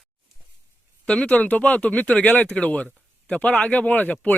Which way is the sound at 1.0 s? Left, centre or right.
Left.